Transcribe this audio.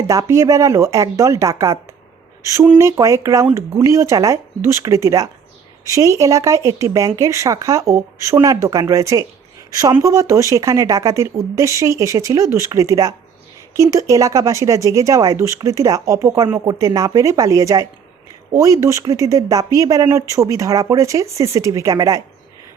দাপিয়ে বেড়ালো একদল ডাকাত। শূন্যে কয়েক রাউন্ড গুলিও চালায় দুষ্কৃতীরা। সেই এলাকায় একটি ব্যাংকের শাখা ও সোনার দোকান রয়েছে। সম্ভবত সেখানে ডাকাতির উদ্দেশ্যেই এসেছিল দুষ্কৃতীরা। কিন্তু এলাকাবাসীরা জেগে যাওয়ায় দুষ্কৃতীরা অপকর্ম করতে না পেরে পালিয়ে যায়। ওই দুষ্কৃতীদের দাপিয়ে বেড়ানোর ছবি ধরা পড়েছে সিসিটিভি ক্যামেরায়।